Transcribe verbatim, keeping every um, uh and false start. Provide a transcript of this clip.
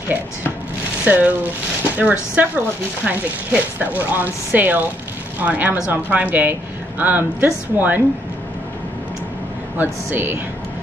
Kit. So there were several of these kinds of kits that were on sale on Amazon Prime Day. Um, this one, let's see.